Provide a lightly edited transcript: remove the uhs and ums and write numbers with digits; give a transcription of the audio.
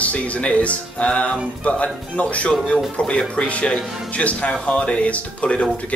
Season is, but I'm not sure that we all probably appreciate just how hard it is to pull it all together.